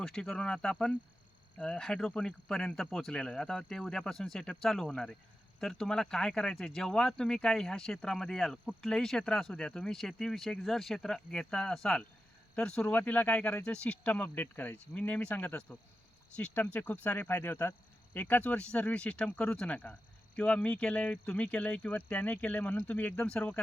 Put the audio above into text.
गोष्टी करून आता आपण हायड्रोपोनिकपर्यंत पोहोचलेलो आहे. आता ते उद्यापासून सेटअप चालू होणार आहे. तर तुम्हाला काय करायचं आहे, जेव्हा तुम्ही काय ह्या क्षेत्रामध्ये याल, कुठलंही क्षेत्र असू द्या, तुम्ही शेतीविषयक जर क्षेत्र घेता असाल तर सुरुवातीला काय करायचं, सिस्टम अपडेट करायची. मी नेहमी सांगत असतो, सिस्टमचे खूप सारे फायदे होतात. एकाच वर्षी सर्व्हिस सिस्टम करूच नका किंवा मी केलं आहे, तुम्ही केलं आहे किंवा त्याने केलं आहे म्हणून तुम्ही एकदम सर्व.